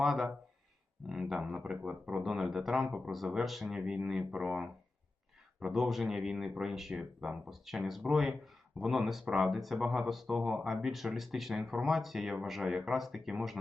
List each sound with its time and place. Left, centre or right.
0.0 s speech: centre